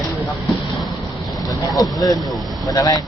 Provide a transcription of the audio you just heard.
ครับ มันมีความลื่นอยู่ มันจะไล่